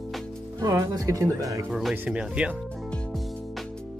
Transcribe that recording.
Alright, let's get you in the bag. Release him out here.